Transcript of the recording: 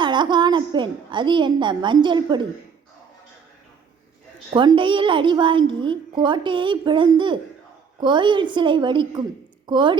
அழகான பெண், அது என்ன மஞ்சள் பொடி. கொண்டையில் அடிவாங்கி கோட்டையை பிளந்து கோயில் சிலை வடிக்கும் கோடி.